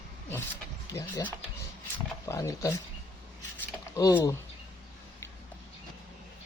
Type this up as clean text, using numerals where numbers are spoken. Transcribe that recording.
เดี๋ยวเดี๋ยว ปลานี่กัน โอ้